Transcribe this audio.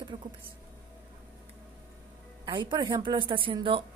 Te preocupes. Ahí, por ejemplo, está haciendo